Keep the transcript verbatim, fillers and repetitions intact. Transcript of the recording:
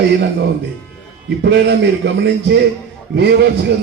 హీనంగా ఉంది. ఇప్పుడైనా మీరు గమనించి వీవర్స్.